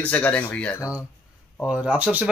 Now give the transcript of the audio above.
से करेंगे भैया एकदम। हाँ, और आप सबसे।